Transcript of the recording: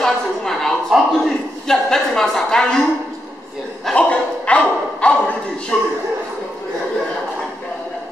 Ask a woman out? Uncle G. Yes, let him answer. Can you? Yes. Okay. How will you do it? Show me.